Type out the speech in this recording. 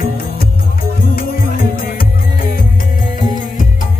Guyune.